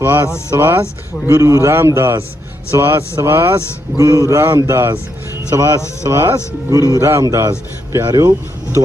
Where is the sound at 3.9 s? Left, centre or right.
Right.